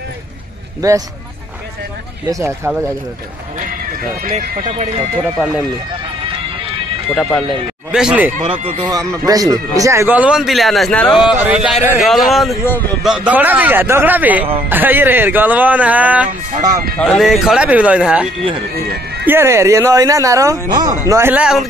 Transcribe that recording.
Base base खाबा जाए फोटा पारले एमनी, फोटा पारले एमनी। बेस नी बेस नी इसा गलवन दिले आनास ना रो गलवन खड़ा भी गा दगड़ा भी ये रे गलवन हा अनि खड़ा भी लइन हा ये रे ये नइना नारो नइला।